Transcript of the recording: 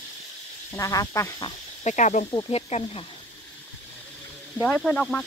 นะคะไปค่ะ ไปกราบหลวงปู่เพชรกันค่ะ เดี๋ยวให้เพื่อนออกมา